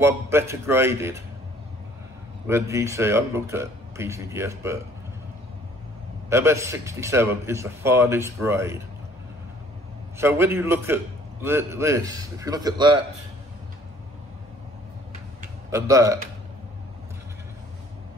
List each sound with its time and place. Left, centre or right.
0.0 s speech: centre
2.4 s speech: centre
6.3 s speech: centre
10.1 s speech: centre
15.7 s speech: centre